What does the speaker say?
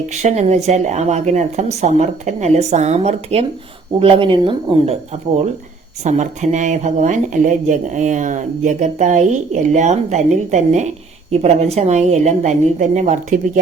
ദക്ഷൻ എന്ന് വെച്ചാൽ ആ വാക്കിനർത്ഥം സമർത്ഥൻ അല്ല സാമർഥ്യം ഉള്ളവനെന്നും ഉണ്ട്. അപ്പോൾ സമർത്ഥനായ ഭഗവാൻ അല്ലെ ജഗത്തായി എല്ലാം തന്നിൽ തന്നെ, ഈ പ്രപഞ്ചമായി എല്ലാം തന്നിൽ തന്നെ വർദ്ധിപ്പിക്കാൻ.